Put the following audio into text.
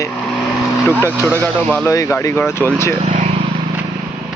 টুকটাক ছোটোখাটো ভালোই গাড়ি ঘোড়া চলছে।